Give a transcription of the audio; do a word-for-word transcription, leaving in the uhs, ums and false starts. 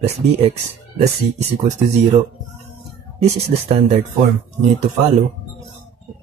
Plus bx plus c is equals to zero. This is the standard form you need to follow.